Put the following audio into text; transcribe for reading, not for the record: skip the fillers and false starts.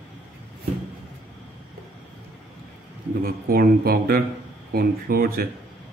ꯑꯗꯨꯒ corn powder, corn ꯐ꯭ꯂꯣꯔꯁꯦ।